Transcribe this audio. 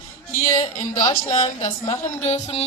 Hier in Deutschland das machen dürfen.